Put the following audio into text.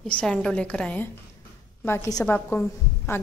ये सैंडो लेकर आए हैं, बाकी सब आपको आगे।